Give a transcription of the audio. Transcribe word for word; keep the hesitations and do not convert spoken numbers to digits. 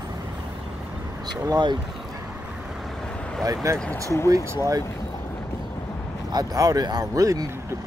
So like, like next two weeks, like, I doubt it. I really need to.